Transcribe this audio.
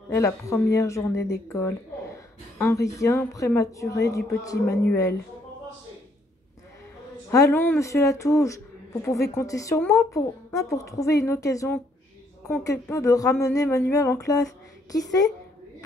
La première journée d'école, un rien prématuré du petit Manuel. Allons, monsieur Latouche, vous pouvez compter sur moi pour trouver une occasion de ramener Manuel en classe. Qui sait?